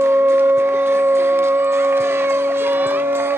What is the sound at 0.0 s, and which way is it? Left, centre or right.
Shofar, right.